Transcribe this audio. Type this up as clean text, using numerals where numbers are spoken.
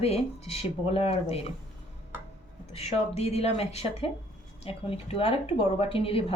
যে সে বলার বাইরে। তো সব দিয়ে দিলাম একসাথে। এখন একটু আর একটু বড় বাটি নিলে ভালো।